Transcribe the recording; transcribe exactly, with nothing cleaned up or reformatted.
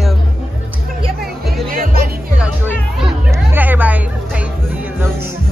And then we got, we got Joyce. We got everybody, Paisley and Logan.